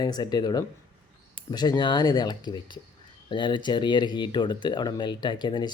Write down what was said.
Set ചെയ്ത് വിടും. പക്ഷേ ഞാനിത് ഇളക്കി വയ്ക്കും. അപ്പോൾ ഞാനൊരു ചെറിയൊരു ഹീറ്റ് കൊടുത്ത് അവിടെ മെൽറ്റാക്കിയതിന്.